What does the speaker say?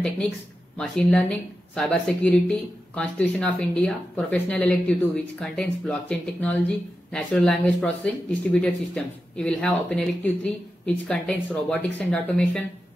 Techniques, Machine Learning, Cyber Security, Constitution of India, Professional Elective 2, which contains blockchain technology, natural language processing, distributed systems. You will have Open Elective 3, which contains robotics and automation,